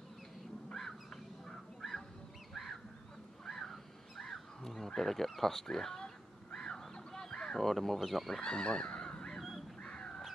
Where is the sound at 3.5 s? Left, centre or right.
Centre.